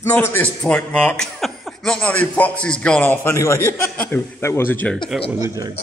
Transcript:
Not at this point, Mark. Not now the epoxy's gone off anyway. That was a joke. That was a joke.